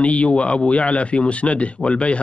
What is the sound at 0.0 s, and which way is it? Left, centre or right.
A man's voice, left.